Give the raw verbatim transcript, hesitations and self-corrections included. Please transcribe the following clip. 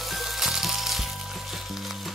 (no speech)